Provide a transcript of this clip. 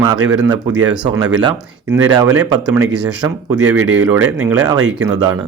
മാറി വരുന്ന പുതിയ സ്വർണ്ണവില ഇന്ന് രാവിലെ 10 മണിക്ക് ശേഷം പുതിയ വീഡിയോയിലൂടെ നിങ്ങളെ അറിയിക്കുന്നതാണ്.